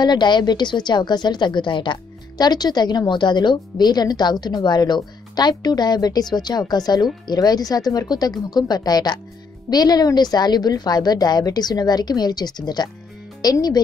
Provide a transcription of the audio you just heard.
వల్ల డయాబెటీస్ వచ్చే అవకాశాలు తగ్గుతాయట. తరచూ తగిన మోతాదులో బీర్లను తాగుతున్న వారిలో టైప్ 2 డయాబెటీస్ వచ్చే అవకాశాలు 25% వరకు తగ్గుముఖం పట్టాయట. బీర్లలో ఉండే soluble fibre diabetes ఉన్న వారికి మేలు చేస్తుందట. ఎన్ని